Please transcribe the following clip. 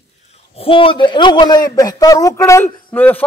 خو د هغو نه یې بهتر وکړل نو.